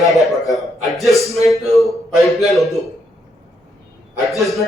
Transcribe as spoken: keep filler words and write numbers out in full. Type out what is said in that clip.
జనాభా ప్రకారం adjustment pipe line వద్దు. అడ్జస్ట్మెంట్.